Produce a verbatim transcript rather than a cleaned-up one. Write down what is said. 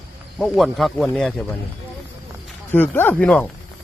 มาอ้วนคักอ้วนแน่เสียบัดนี้ ถือกเด้อพี่น้อง